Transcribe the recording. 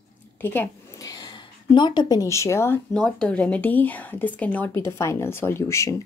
ठीक है, not a panacea, not a remedy, this can not be the final solution.